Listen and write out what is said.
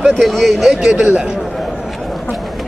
Söhbət eləyə-eləyə gedirlər.